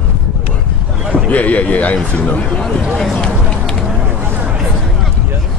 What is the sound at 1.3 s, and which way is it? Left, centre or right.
Speech, left.